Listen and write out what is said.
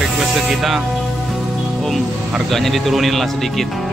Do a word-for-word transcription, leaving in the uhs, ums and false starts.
Request ke kita, Om, harganya diturunin lah sedikit.